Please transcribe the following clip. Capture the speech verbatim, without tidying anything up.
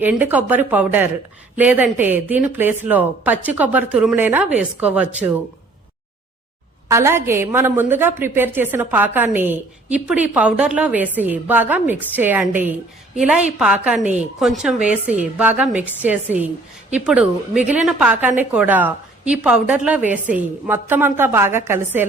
ఎండు కొబ్బరి పౌడర్, లేదంటే దీని ప్లేస్లో పచ్చి కొబ్బరి తురుమునైనా వేసుకోవచ్చు. అలాగే మనం ముందుగా ప్రిపేర్ చేసిన పాకాన్ని ఇప్పుడు ఈ పౌడర్లో వేసి బాగా మిక్స్ చేయండి. ఇలా ఈ పాకాన్ని కొంచెం వేసి బాగా మిక్స్ చేసి, ఇప్పుడు మిగిలిన పాకాన్ని కూడా ఈ పౌడర్లో వేసి మొత్తం అంతా బాగా కలిసే.